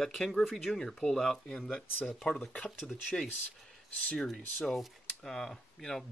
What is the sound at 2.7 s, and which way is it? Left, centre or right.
Speech, centre.